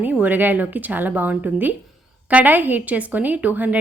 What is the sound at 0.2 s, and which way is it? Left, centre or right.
A woman's voice, right.